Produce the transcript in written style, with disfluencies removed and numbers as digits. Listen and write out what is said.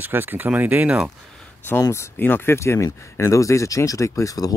Christ can come any day now. Psalms, Enoch 50, I mean. And in those days a change shall take place for the whole.